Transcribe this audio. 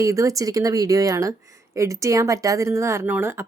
ചെയ്ത് വെച്ചിരിക്കുന്ന വീഡിയോയാണ്. എഡിറ്റ് ചെയ്യാൻ പറ്റാതിരുന്നത് കാരണമാണ്.